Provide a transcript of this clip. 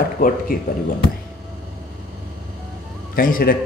ଅଟକେଇ ପାରିବ ନାହିଁ। କାହିଁ ସେଇଟା?